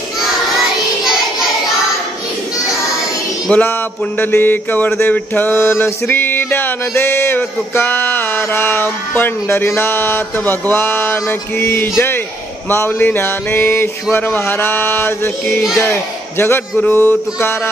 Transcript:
बोला पुंडलिक वरदे विठ्ठल श्री ज्ञानदेव तुकाराम पंढरीनाथ भगवान की जय. माऊली ज्ञानेश्वर महाराज की जय. जगद्गुरु तुकाराम.